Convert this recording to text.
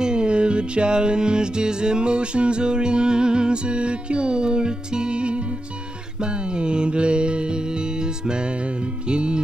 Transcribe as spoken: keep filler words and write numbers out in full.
Never challenged his emotions or insecurities. Mindless man.